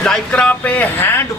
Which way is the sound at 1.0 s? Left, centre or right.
Left.